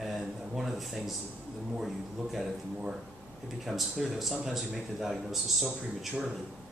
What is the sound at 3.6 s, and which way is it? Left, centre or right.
A man's voice, centre.